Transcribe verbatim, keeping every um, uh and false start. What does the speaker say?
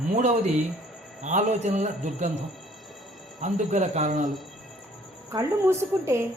మూడవది ఆలోచనల దుర్గంధం. అందుకు గల కారణాలు. కళ్ళు మూసుకుంటే.